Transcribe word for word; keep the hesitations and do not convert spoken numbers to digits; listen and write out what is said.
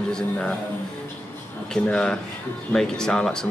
And uh, we can uh, make it sound like some.